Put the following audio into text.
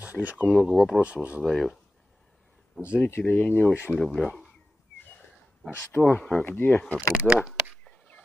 Слишком много вопросов задают. Зрители я не очень люблю. А что, а где, а куда?